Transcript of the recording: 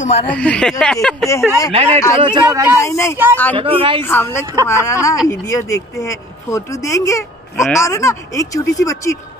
तुम्हारा वीडियो देखते हैं। नहीं, चलो, चलो, guys। नहीं नहीं आंटी, हम लोग तुम्हारा ना वीडियो देखते हैं, फोटो देंगे। और ना एक छोटी सी बच्ची।